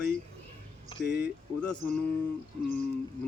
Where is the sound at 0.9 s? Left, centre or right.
Centre.